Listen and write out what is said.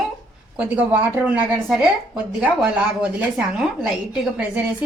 కొద్దిగా వాటర్ ఉన్నా కానీ సరే కొద్దిగా అలాగ వదిలేసాను. లైట్గా ప్రెషర్ వేసి.